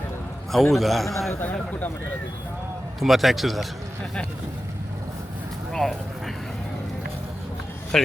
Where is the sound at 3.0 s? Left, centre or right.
Centre.